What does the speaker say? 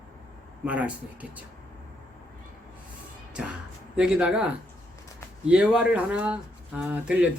말할 수도 있겠죠. 자, 여기다가 예화를 하나 들려.